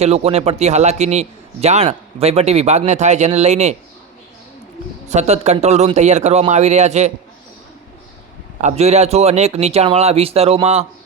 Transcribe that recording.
લોકોને પડતી હાલાકીની જાણ વહીવટી વિભાગને થાય, જેને લઈને સતત કંટ્રોલ રૂમ તૈયાર કરવામાં આવી રહ્યા છે. આપ જોઈ રહ્યા છો, અનેક નીચાણવાળા વિસ્તારોમાં.